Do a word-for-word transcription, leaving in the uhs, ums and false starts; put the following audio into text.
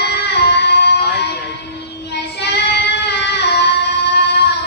أن يشاء.